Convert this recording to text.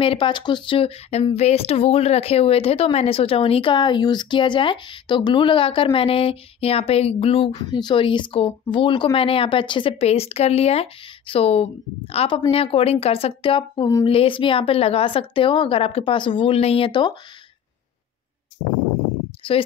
मेरे पास कुछ वेस्ट वूल रखे हुए थे तो मैंने सोचा उन्हीं का यूज़ किया जाए। तो ग्लू लगाकर मैंने यहाँ पे इसको वूल को मैंने यहाँ पे अच्छे से पेस्ट कर लिया है। सो आप अपने अकॉर्डिंग कर सकते हो, आप लेस भी यहाँ पे लगा सकते हो अगर आपके पास वूल नहीं है तो। सो।